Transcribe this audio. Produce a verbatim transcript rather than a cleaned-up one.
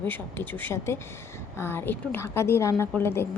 সব কিছুর সাথে। আর একটু ঢাকা দিয়ে রান্না করলে দেখবে।